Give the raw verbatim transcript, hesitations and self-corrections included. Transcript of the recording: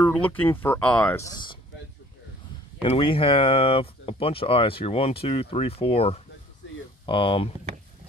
Looking for eyes. And we have a bunch of eyes here. One, two, three, four. Um,